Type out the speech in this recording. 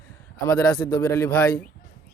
আমাদের আছে দবির আলী ভাই।